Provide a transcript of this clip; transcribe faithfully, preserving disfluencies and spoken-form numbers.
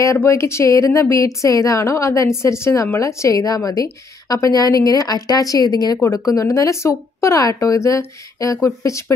Hair ബോയ്ക്ക് ചേരുന്ന beads ഏതാണോ അതനുസരിച്ച് നമ്മൾ ചെയ്താൽ മതി. അപ്പം ഞാനിങ്ങനെ അറ്റാച്ച് ചെയ്തിങ്ങനെ കൊടുക്കുന്നുണ്ട്. നല്ല സൂപ്പറാട്ടോ ഇത്. കുപ്പിച്ച്.